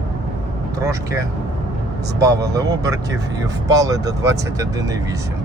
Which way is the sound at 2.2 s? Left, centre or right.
Centre.